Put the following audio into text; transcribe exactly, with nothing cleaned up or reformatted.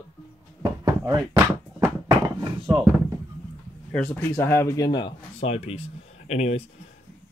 All right, so here's the piece I have again now, side piece. Anyways.